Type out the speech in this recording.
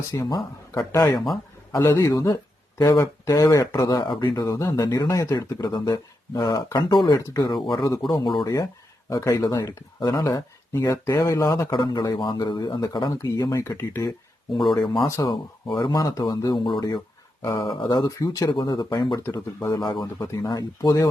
அவசியமா, கட்டாயமா, அல்லது இது வந்து தேவையற்றதா அப்படின்றத வந்து அந்த நிர்ணயத்தை எடுத்துக்கிறது, அந்த கண்ட்ரோல் எடுத்துட்டு வர்றது கூட உங்களுடைய கையில தான் இருக்கு. அதனால நீங்க தேவையில்லாத கடன்களை வாங்குறது, அந்த கடனுக்கு இஎம்ஐ கட்டிட்டு உங்களுடைய மாச வருமானத்தை வந்து உங்களுடைய அதாவது ஃபியூச்சருக்கு வந்து அதை பயன்படுத்துறதுக்கு பதிலாக வந்து பார்த்தீங்கன்னா இப்போதே.